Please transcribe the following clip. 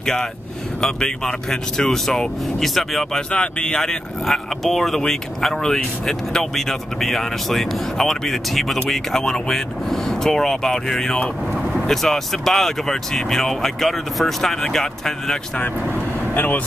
Got a big amount of pins too, so he set me up. It's not me. I didn't. A bowler of the week, I don't really. It don't mean nothing to me, honestly. I want to be the team of the week. I want to win. That's what we're all about here, you know. It's symbolic of our team, you know. I guttered the first time and then got 10 the next time, and it was.